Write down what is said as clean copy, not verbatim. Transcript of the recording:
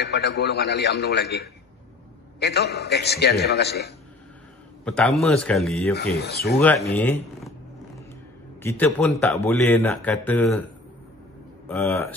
Daripada golongan ahli UMNO lagi. Itu, sekian, terima kasih. Pertama sekali, okey, surat ni kita pun tak boleh nak kata.